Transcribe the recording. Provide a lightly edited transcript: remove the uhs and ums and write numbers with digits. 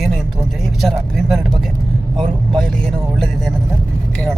ಏನು ಎಂತು ಅಂತೇಳಿ ವಿಚಾರ, ಗ್ರೀನ್ ಪ್ಲಾನೆಟ್ ಬಗ್ಗೆ ಅವರು ಬಾಯಲ್ಲಿ ಏನು ಒಳ್ಳೇದಿದೆ ಅನ್ನೋದನ್ನು ಕೇಳೋಣ.